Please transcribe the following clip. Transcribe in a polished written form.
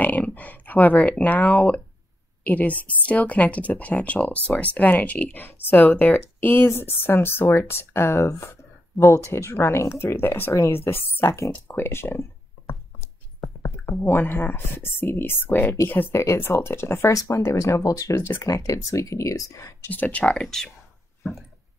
However, now it is still connected to the potential source of energy. So there is some sort of voltage running through this. We're going to use the second equation of 1/2 CV squared because there is voltage. In the first one, there was no voltage, it was disconnected, so we could use just a charge.